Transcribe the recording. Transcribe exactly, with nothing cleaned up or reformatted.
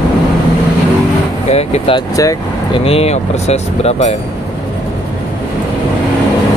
Oke, kita cek ini oversize berapa ya.